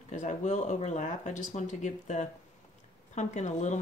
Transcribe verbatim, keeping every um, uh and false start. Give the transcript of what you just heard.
because I will overlap. I just want to give the pumpkin a little